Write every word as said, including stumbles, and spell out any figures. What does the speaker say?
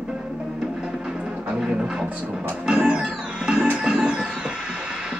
I haven't given up on Scumbag for long.